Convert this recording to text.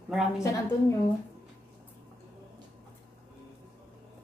Marami San Antonio.